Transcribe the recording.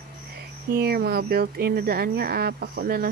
Here, mga built-in na daan nga app. Ako na lang.